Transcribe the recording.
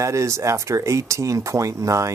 That is after 18.9